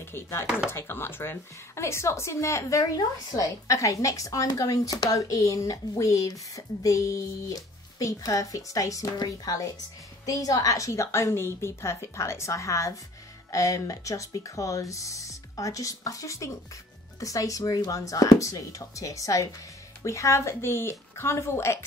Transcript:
Keep that, it doesn't take up much room and it slots in there very nicely. Okay, next I'm going to go in with the BPerfect Stacey Marie palettes. These are actually the only BPerfect palettes I have, just because I just think the Stacey Marie ones are absolutely top tier. So we have the Carnival X.